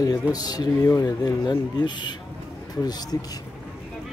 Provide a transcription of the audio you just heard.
İtalya'da Sirmione denilen bir turistik.